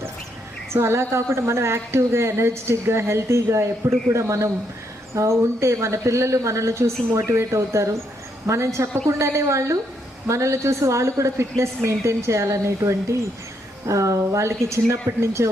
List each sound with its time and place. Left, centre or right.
0.7 s a woman's voice: right